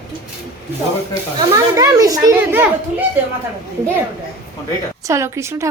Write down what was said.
আমাকে দে মিষ্টি দে। চলো কৃষ্ণ।